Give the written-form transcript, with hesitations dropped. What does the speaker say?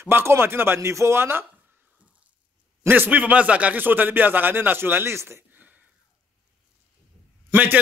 Bakóma ntina baniveau wana. N'esprit vraiment Zakari, so otali bi, azalaka nde nationaliste, mais.